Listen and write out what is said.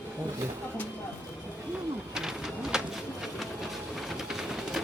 네.